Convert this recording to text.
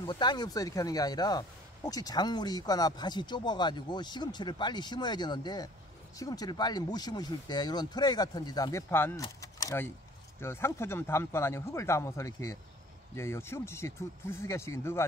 뭐 땅이 없어 이렇게 하는 게 아니라 혹시 작물이 있거나 밭이 좁아가지고 시금치를 빨리 심어야 되는데 시금치를 빨리 못 심으실 때 이런 트레이 같은 데다 몇 판 상토 좀 담거나 아니면 흙을 담아서 이렇게 이제 시금치씩 두세 개씩 넣어가지고.